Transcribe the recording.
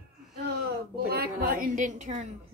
The black button didn't turn.